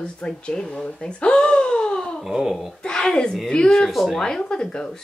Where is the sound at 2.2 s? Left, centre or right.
Centre.